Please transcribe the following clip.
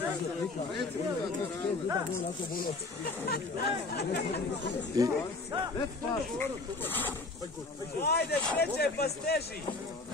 Ajde, sreće pa steži!